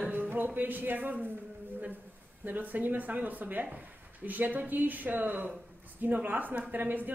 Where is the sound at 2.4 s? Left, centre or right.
Right.